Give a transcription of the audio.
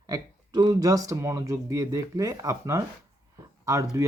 একটু জাস্ট মনোযোগ দিয়ে দেখলে আপনার আর দুই।